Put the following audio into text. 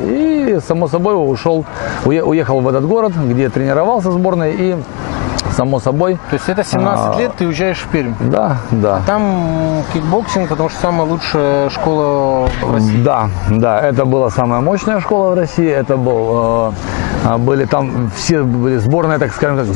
И, само собой, уехал в этот город, где тренировался в сборной, и, само собой. То есть это 17 лет ты уезжаешь в Пермь? Да. А там кикбоксинг, потому что самая лучшая школа в России. Да, это была самая мощная школа в России. Это были там все были сборные, так скажем так,